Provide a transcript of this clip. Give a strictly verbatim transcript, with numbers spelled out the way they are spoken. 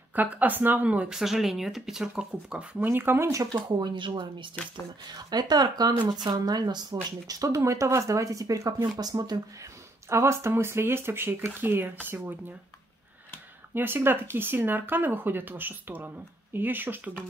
Как основной, к сожалению, это пятерка кубков. Мы никому ничего плохого не желаем, естественно. А это аркан эмоционально сложный. Что думает о вас? Давайте теперь копнем, посмотрим. А у вас-то мысли есть вообще и какие сегодня? У меня всегда такие сильные арканы выходят в вашу сторону. И еще что думаю?